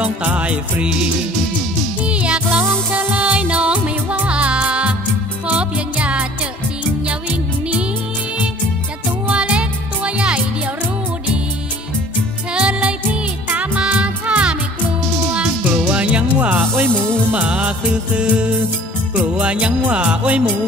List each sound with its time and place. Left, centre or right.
0.2 s music: right
2.0 s music: right
2.6 s music: right
3.1 s music: right
9.3 s music: right
12.5 s music: right